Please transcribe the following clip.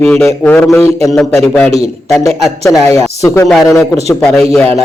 ടിവിയുടെ ഓർമ്മയിൽ എന്ന പരിപാടിയിൽ തന്റെ അച്ഛനായ സുകുമാരനെ കുറിച്ച് പറയുകയാണ്.